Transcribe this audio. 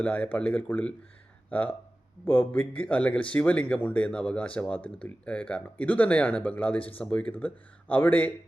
മുതലായ പള്ളികൾക്കുള്ളിൽ അല്ലെങ്കിൽ ശിവലിംഗമുണ്ട് എന്ന അവകാശവാദത്തിന് കാരണം. ഇതുതന്നെയാണ് ബംഗ്ലാദേശിൽ സംഭവിക്കുന്നത്. അവിടെ.